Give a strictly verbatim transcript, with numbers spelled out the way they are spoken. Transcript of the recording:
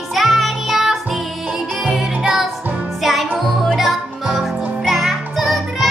Zijn jas die dure das, zijn moeder dat mag toch vraagt.